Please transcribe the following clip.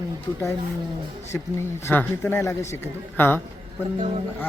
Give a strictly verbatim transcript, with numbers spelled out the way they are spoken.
To time शिपणी शिपणी तर नाही लागत शक्यतो. हां. पण.